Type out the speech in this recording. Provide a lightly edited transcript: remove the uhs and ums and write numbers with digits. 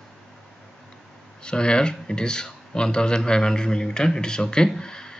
So here it is 1500 millimeter, it is okay.